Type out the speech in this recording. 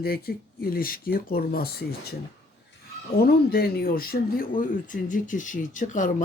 İlişkiyi kurması için. Onun deniyor şimdi o üçüncü kişiyi çıkarma.